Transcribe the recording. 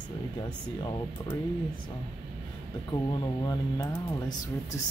So you guys see all three. So the Corona running now. Let's wait to